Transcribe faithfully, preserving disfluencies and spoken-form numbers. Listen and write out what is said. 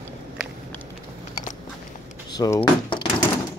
So.